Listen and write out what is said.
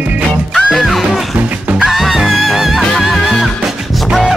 Spread.